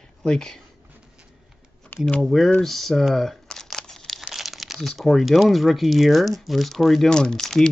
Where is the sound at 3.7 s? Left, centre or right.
Centre.